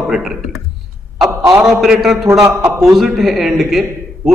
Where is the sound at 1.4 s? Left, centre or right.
Right.